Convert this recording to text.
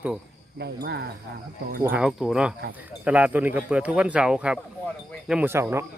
ตัว ได้มาหาตัว ผู้หาหกตัวเนาะ ครับ ตลาดตัวนี้ก็เปิดทุกวันเสาร์ครับยามมื้อเสาร์เนาะ